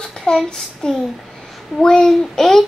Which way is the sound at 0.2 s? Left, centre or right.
Centre.